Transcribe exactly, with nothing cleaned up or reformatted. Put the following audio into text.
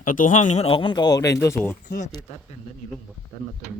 เอาตัวห้องนี่มันออกมันก็ออกได้ตัวสู คือจะตัดเป็นตัวนี้ลงบ่ตัดมาตัว